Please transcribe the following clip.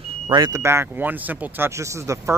Right at the back, one simple touch. This is the first.